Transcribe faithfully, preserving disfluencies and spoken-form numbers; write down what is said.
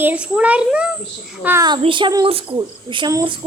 ഏത് സ്കൂളായിരുന്നു? ആ, വിഷമൂർ school. വിഷമൂർ school.